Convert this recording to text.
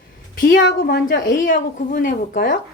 B하고 먼저 A하고 구분해 볼까요?